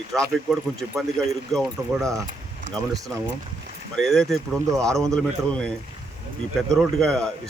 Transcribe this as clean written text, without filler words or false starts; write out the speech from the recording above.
Traffic కూడా కొంచెం ఇబ్బందిగా ఇరుగ్గా ఉండటం కూడా గమనిస్తున్నాము. మరి ఏదైతే ఇప్పుడు ఉందో 600 మీటర్లని ఈ పెద్ద రోడ్డుగా.